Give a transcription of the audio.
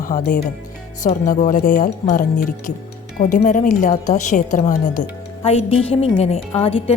Mahadevan സ്വർണ്ണഗോളകയാൽ മറഞ്ഞിരിക്കും. കൊടിമരമില്ലാത്ത ക്ഷേത്രമാണിത്. ഐതിഹ്യമിങ്ങനെ: Adithyan.